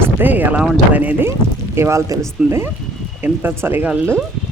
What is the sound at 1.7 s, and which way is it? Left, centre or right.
Speech, right.